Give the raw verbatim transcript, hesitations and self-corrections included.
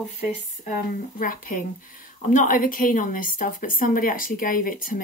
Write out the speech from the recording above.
Of this um, wrapping. I'm not over keen on this stuff, but somebody actually gave it to me.